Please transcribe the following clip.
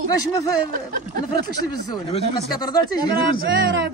باش ما نفرطلكش البزوله، بقات كترضع تيجي. راه.